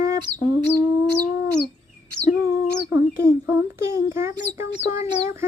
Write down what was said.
บ โอ้โห โอ้ยผมเก่งผมเก่งครับ ไม่ต้องป้อนแล้วคร